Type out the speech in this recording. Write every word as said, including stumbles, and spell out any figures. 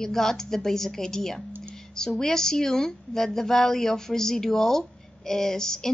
You got the basic idea. So we assume that the value of residual is